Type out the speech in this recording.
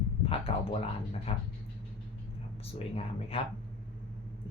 พระเก่าโบราณนะครับ สวยงามไหมครับ